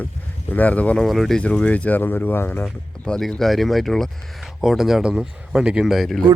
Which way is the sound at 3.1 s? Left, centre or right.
Centre.